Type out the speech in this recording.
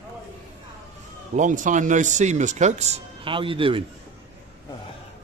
Long time no see, Miss Cokes. How are you doing?